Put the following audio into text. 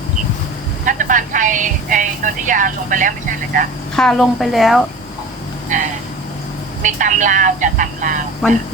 รัฐบาลไทยไอ้นนทิยาลงไปแล้วไม่ใช่เหรอจ๊ะ ค่ะลงไปแล้ว มีตำลาวจะตำลาว วัน